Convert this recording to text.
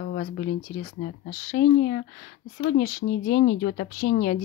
У вас были интересные отношения. На сегодняшний день идет общение.